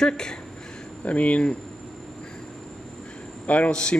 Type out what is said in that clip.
I mean, I don't see